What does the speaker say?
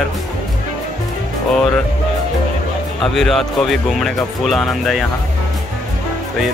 और अभी रात को भी घूमने का फुल आनंद है यहाँ। तो ये।